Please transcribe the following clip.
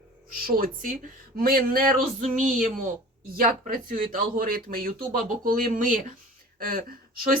В шоці. Ми не розуміємо, як працюють алгоритми Ютуба, бо коли ми щось